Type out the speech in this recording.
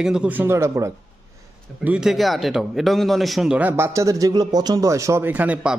কিন্তু খুব সুন্দর একটা প্রোডাক্ট, 2 থেকে 8, এটাও কিন্তু অনেক সুন্দর। হ্যাঁ, বাচ্চাদের যেগুলো পছন্দ হয় সব এখানে পাবেন।